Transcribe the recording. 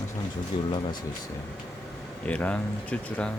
항상 저기 올라가서 있어요. 얘랑 쭈쭈랑.